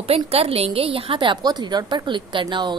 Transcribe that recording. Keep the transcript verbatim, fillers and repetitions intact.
Open कर लेंगे। यहाँ पे आपको थ्री डॉट पर क्लिक करना होगा।